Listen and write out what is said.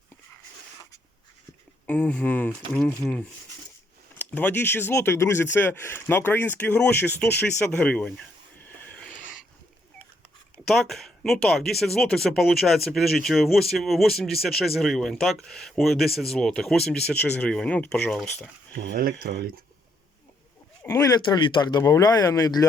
Угу. 20 злотих, друзі, це на українські гроші 160 гривень. Так, ну так, 10 злотих це виходить, підождіть, 8, 86 гривень, так? Ой, 10 злотих, 86 гривень, ну, от, пожалуйста. No, elektrolit. Ну, електроліт так додає, не для.